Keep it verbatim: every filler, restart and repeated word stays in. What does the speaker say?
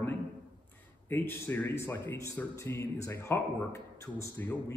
H series, like H thirteen, is a hot work tool steel. We